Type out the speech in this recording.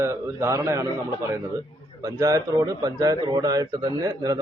ഒരു ധാരണയാണ് നമ്മൾ പറയുന്നത്. പഞ്ചായത്ത് റോഡ് പഞ്ചായത്ത് റോഡായിട്ട് തന്നെ.